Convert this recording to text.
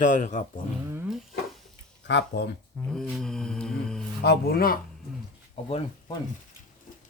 ครับผม ครับผม เอาบุญเนาะ เอาบุญพ้น